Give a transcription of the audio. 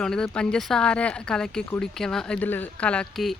ഇത് പഞ്ചസാര കലക്കി കുടിക്കണ, ഇതിൽ കലക്കി.